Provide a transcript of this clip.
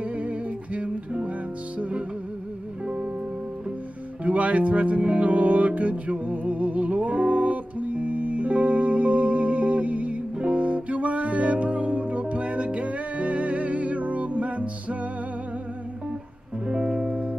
Him to answer? Do I threaten or cajole or plead? Do I brood or play the gay romancer?